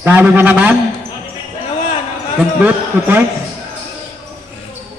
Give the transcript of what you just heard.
Dali na naman. Complete 2 points.